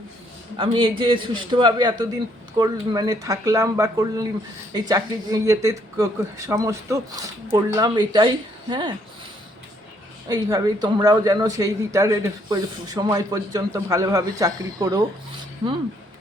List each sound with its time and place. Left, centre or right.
0.5 s a man's voice: right
10.2 s speech: centre